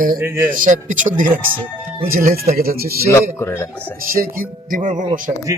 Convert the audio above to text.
সে পিছন দিয়ে রাখছে, ওই যে লেজ দেখা যাচ্ছে, সে ব্লক করে রাখছে। সে কি ডিমের উপর বসে?